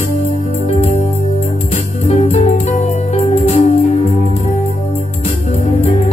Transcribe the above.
(no speech)